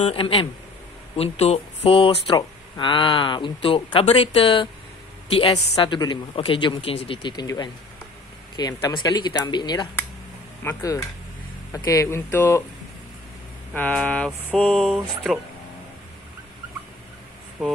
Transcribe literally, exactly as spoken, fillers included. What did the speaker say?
milimeter untuk four stroke. Ha, untuk carburetor T S satu dua lima. Okey, jom King Z D T tunjukkan. Okey, yang pertama sekali kita ambil ni lah, marker. Okey, untuk uh, four stroke.